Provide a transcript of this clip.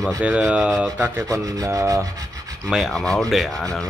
Mà các cái con mẹ mà nó đẻ là.